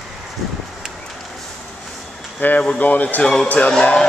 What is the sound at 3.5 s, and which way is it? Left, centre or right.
Music, left.